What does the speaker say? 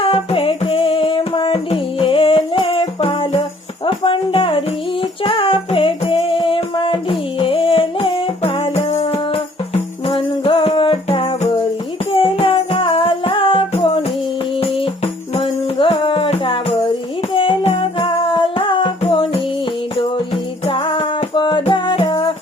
पेटे मांडियेले पाल, पंढरीच्या पेटे मांडियेले पाल. मनगटावरी तेल घाला कोणी, मनगटावरी तेल घाला कोणी, डोईचा पदर.